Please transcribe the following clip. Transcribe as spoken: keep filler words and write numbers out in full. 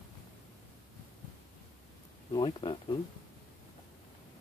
I like that, huh?